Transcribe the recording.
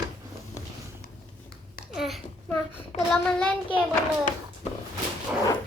อ่ะ มาเดี๋ยวเรามาเล่นเกมกันเลยค่ะ